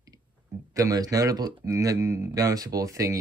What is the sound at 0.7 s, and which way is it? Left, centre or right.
Speech, centre.